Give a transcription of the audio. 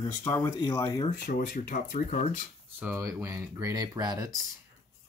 We're going to start with Eli here. Show us your top 3 cards. So it went Great Ape Raditz.